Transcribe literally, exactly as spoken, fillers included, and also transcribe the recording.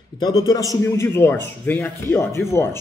Então a doutora assumiu um divórcio. Vem aqui, ó, divórcio.